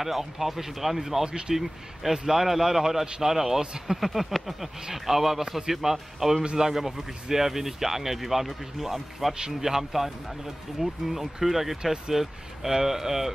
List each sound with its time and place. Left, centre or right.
0.0 s speech: centre
1.5 s a sound: centre
2.1 s speech: centre
3.7 s a sound: centre
4.9 s speech: centre
6.4 s speech: right
6.7 s speech: centre